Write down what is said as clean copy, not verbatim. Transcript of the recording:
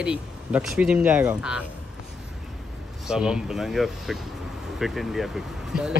दक्ष भी जिम जाएगा? हाँ। सब हम बनाएंगे fit, fit India fit.